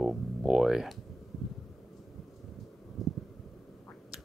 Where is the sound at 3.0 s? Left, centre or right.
Centre.